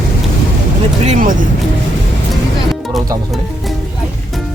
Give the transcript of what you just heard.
आणि फ्रीमध्ये. बरोबर चालू सोडे.